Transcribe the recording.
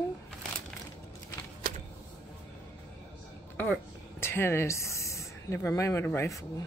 Or tennis. Never mind with a rifle.